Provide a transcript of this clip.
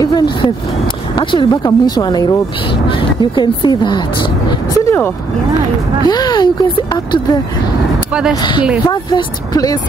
Even actually mpaka mwisho wa Nairobi. You can see that. Si ndio? Yeah, you can. Yeah, you can see up to the farthest place. Farthest place.